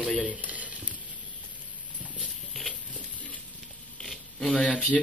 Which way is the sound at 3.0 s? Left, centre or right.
Left.